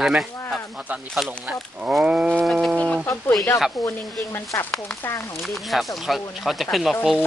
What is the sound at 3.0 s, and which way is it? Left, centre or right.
Speech, left.